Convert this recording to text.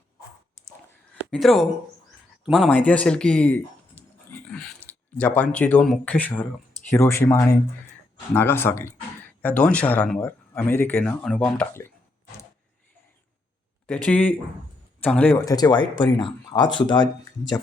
मित्र, तुम्हाला माहिती असेल की जपानची दोन मुख्य शहरं हिरोशिमा आणि नागासाकी या दोन शहरांवर अमेरिकेनं अणुबॉम्ब टाकले. त्याचे वाईट परिणाम आजसुद्धा.